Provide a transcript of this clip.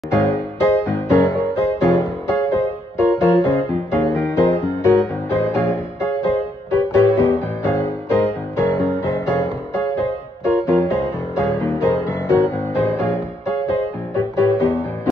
(no speech)